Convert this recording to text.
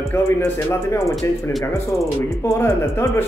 கர்வினஸ் எல்லாத்தையுமே அவங்க சேஞ்ச் பண்ணியிருக்காங்க. ஸோ இப்போ வர அந்த தேர்ட் வெர்ஷன்.